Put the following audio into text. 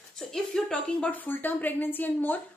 So if you're talking about full-term pregnancy and more,